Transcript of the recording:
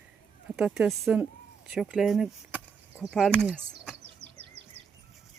Patatesin çöklerini koparmayasın.